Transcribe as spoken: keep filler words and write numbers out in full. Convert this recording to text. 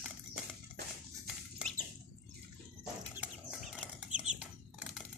(no speech)